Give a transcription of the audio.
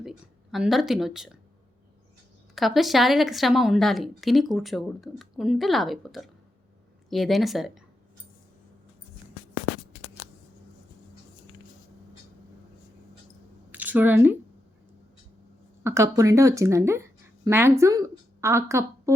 అందరూ తినొచ్చు. కాకపోతే శారీరక శ్రమ ఉండాలి, తిని కూర్చోకూడదు, ఉంటే లావైపోతారు ఏదైనా సరే. చూడండి, ఆ కప్పు నిండా వచ్చిందండి. మ్యాక్సిమం ఆ కప్పు.